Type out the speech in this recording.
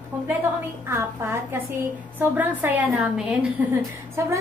Kompleto kaming apat kasi sobrang saya namin. Sobrang